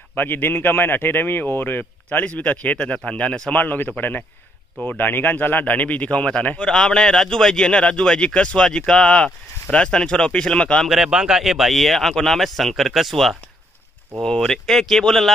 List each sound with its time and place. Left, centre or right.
0.1 s speech: left
10.9 s speech: centre